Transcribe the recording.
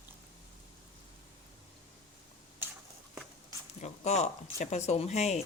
เราก็จะผสมให้